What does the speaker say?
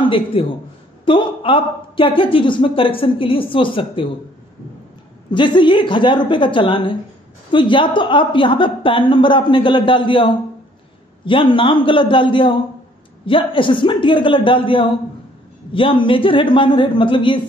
देखते हो तो आप क्या क्या चीज उसमें करेक्शन के लिए सोच सकते हो। जैसे ये 1000 रुपए का चालान है, तो या तो आप यहां पे पैन नंबर आपने गलत डाल दिया हो, या नाम गलत डाल दिया हो, या असेसमेंट ईयर गलत डाल दिया हो, या major head minor head, मतलब ये।